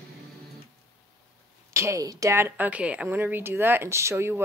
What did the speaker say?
Okay, Dad, okay, I'm gonna redo that and show you what.